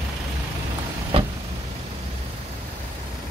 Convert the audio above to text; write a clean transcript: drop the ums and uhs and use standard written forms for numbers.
(no speech)